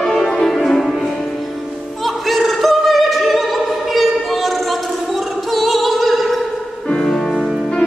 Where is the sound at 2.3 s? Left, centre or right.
Centre.